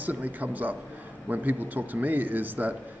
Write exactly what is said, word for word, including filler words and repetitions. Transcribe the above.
Constantly comes up when people talk to me is that.